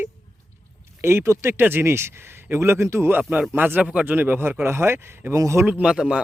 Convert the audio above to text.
এই প্রত্যেকটা জিনিস এগুলো কিন্তু আপনার মাজরা পোকার জন্য ব্যবহার করা হয় এবং হলুদ।